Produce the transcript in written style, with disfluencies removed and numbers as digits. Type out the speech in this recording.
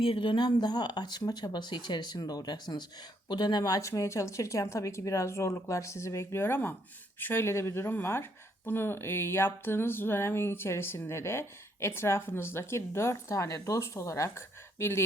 Bir dönem daha açma çabası içerisinde olacaksınız. Bu dönemi açmaya çalışırken tabii ki biraz zorluklar sizi bekliyor ama şöyle de bir durum var. Bunu yaptığınız dönemin içerisinde de etrafınızdaki 4 tane dost olarak bildiğiniz